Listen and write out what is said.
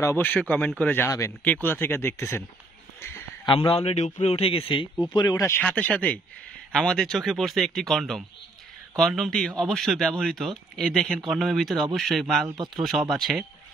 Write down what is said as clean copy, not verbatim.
অবশ্যই কমেন্ট করে জানাবেন কে কোথা থেকে দেখতেছেন। আমরা অলরেডি উপরে উঠে গেছি। উপরে ওঠার সাথে সাথেই আমাদের চোখে পড়ছে একটি কন্ডম। কন্ডমটি অবশ্যই ব্যবহৃত। এই দেখেন, কন্ডমের ভিতরে অবশ্যই মালপত্র সব আছে।